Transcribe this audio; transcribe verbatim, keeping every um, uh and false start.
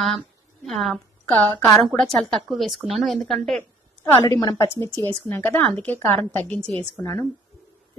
కారం కూడా చాలా తక్కువ వేసుకున్నాను, ఎందుకంటే ఆల్రెడీ మనం పచ్చిమిర్చి వేసుకున్నాం కదా, అందుకే కారం తగ్గించి వేసుకున్నాను.